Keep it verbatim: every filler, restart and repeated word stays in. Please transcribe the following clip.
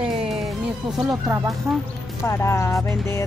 Eh, mi esposo lo trabaja para vender.